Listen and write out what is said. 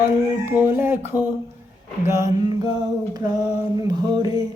গল্প লেখো, গান গাও প্রাণ ভরে।